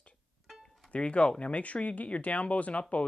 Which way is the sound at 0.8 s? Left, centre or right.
Left.